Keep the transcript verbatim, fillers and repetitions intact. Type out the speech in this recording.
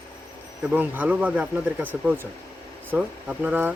এবং ভালোভাবে আপনাদের কাছে পৌঁছায়। সো আপনারা।